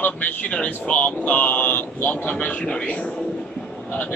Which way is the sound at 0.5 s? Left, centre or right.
Left.